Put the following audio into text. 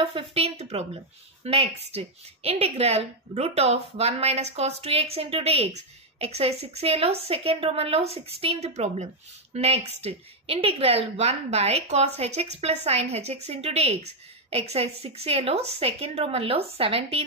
15th problem. Next, integral root of 1 minus cos 2x into dx, exercise 6Aలో second రోమన్లో 16th problem. Next, integral 1 by cos hx plus sin hx into dx, exercise 6Aలో second రోమన్లో 17th.